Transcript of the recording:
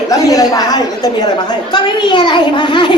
แล้วมีอะไรมาให้แล้วจะมีอะไรมาให้ ก็ไม่มีอะไรมาให้